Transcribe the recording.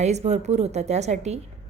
Rice भरपूर होता त्यासाठी.